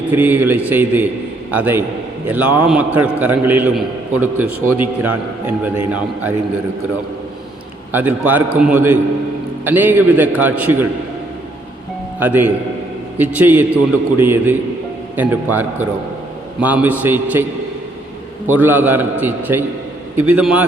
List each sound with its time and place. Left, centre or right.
0.1 s a man's voice: centre
7.9 s a man's voice: centre
12.2 s a man's voice: centre
18.4 s a man's voice: centre